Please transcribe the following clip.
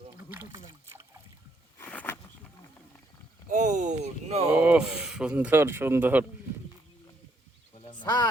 ও no. ও সুন্দর সুন্দর। Sir.